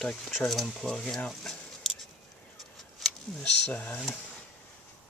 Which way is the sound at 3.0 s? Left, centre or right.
Centre.